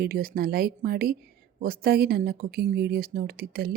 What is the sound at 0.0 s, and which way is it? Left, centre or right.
Speech, right.